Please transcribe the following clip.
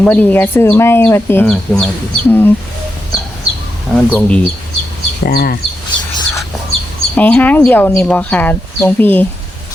บ่ดีก็ซื้อใหม่ว่าติ ซื้อใหม่สิ อืม มันดวงดี จ้า ให้ห้างเดียวนี่บ่ค่ะหลวงพี่